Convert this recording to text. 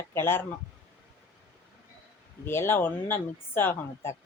கிளறணும். இது எல்லாம் ஒன்றா மிக்ஸ் ஆகணும்.